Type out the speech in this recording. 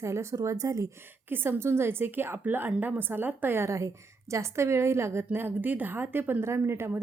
दिसायला सुरुवात झाली की समजून जायचे की आपला अंडा मसाला तयार आहे. जास्त वेळही लागत नाही, अगदी 10 ते 15 मिनिटामध्ये.